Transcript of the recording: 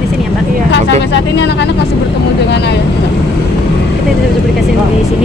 Di sini ya, Mbak. Iya. Kak, sampai saat ini anak-anak masih bertemu dengan ayah? Kita tidak bisa publikasi di sini.